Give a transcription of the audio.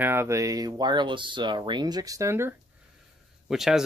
Have a wireless range extender, which has